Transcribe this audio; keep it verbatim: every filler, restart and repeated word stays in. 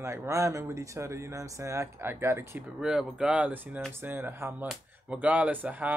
Like rhyming with each other, you know what I'm saying? I, I gotta keep it real regardless, you know what I'm saying, of how much, regardless of how.